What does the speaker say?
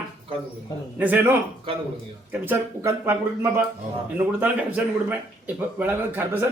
உட்காந்து கொடுங்க. என்ன செய்யணும்? உட்காந்து கொடுங்க. கருப்பசாமி உட்காந்து கொடுக்கணுமாப்பா? என்ன கொடுத்தாலும் கருப்பசாமி கொடுப்பேன். இப்போ விளக்கு கருப்பசாமி.